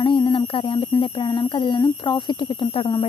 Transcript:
എന്ന് നമുക്കറിയാൻ പറ്റുന്നത് എപ്പോഴാണ്? നമുക്കതിൽ നിന്നും പ്രോഫിറ്റ് കിട്ടും തുടങ്ങുമ്പോഴാണ്.